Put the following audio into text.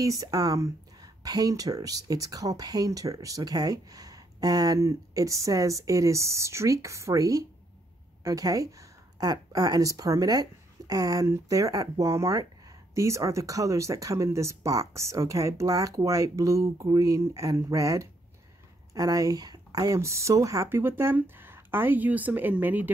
These Painterz, it's called Painterz, okay? And it says it is streak free, okay? And it's permanent. And they're at Walmart. These are the colors that come in this box, okay? Black, white, blue, green, and red. And I am so happy with them. I use them in many different